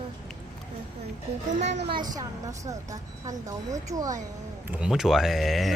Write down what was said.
고구마 맛이 안 나서 난 너무 좋아해. 너무 좋아해.